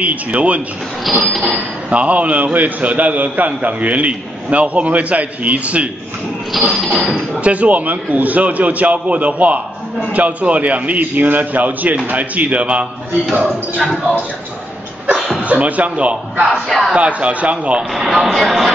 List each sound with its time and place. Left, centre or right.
0.0 s a man's voice: right
1.9 s a man's voice: right
6.7 s speech: centre
7.3 s a man's voice: right
13.3 s speech: centre
15.1 s a sound: centre
15.4 s a man's voice: right
16.5 s speech: centre
16.9 s a man's voice: right
17.7 s speech: centre